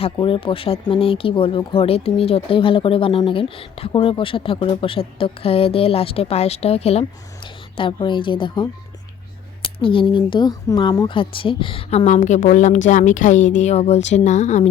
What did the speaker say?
ঠাকুরের প্রসাদ মানে কি বলবো, ঘরে তুমি যতই ভালো করে বানাও না কেন, ঠাকুরের প্রসাদ ঠাকুরের প্রসাদ। তো খেয়ে দিয়ে লাস্টে পায়েসটাও খেলাম। তারপরে এই যে দেখো এখানে কিন্তু মামও খাচ্ছে। আর মামকে বললাম যে আমি খাইয়ে দিই, ও বলছে না আমি।